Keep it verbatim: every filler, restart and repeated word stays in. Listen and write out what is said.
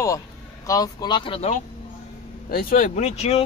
Ó, o carro ficou lacradão. É isso aí, bonitinho.